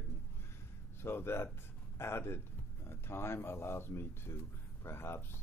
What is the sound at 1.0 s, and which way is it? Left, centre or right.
Speech, left.